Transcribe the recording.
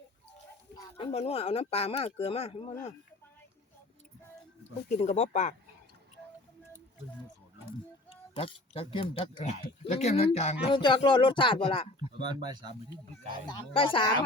มันบ่นัว เอาน้ำปลามา เกลือมา มันบ่นัว บ่กินก็บ่ปาก จักเข้ม จักเข้ม จักจาง รู้จักรสชาติบ่ล่ะ ประมาณบ่าย 3 บ่าย 3